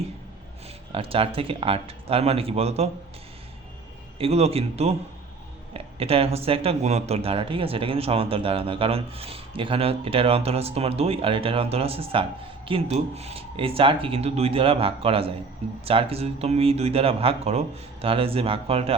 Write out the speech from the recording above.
আর 4 থেকে 8, তার মানে কি বলতো, এগুলো কিন্তু এটা হচ্ছে একটা গুণোত্তর ধারা, ঠিক আছে? এটা কিন্তু সমান্তর ধারা নয়, কারণ এখানে এটার অন্তর হচ্ছে তোমার 2 আর এটার অন্তর হচ্ছে 4, কিন্তু এই 4কে কিন্তু 2 দ্বারা ভাগ করা যায়। 4কে যদি তুমি 2 দ্বারা ভাগ করো তাহলে যে ভাগফলটা